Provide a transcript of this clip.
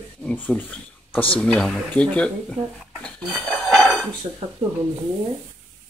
وفلفل قصيناهم هكاكا. باش نحطوهم هنا.